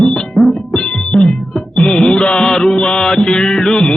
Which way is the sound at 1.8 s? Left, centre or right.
Centre.